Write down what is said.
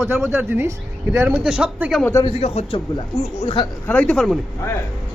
মজার মজার জিনিস, কিন্তু এর মধ্যে সব থেকে মজার হচ্ছে কচ্ছপগুলা। খারাইতে পারবো না। হ্যাঁ।